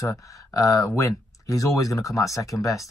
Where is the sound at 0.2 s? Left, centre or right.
Left.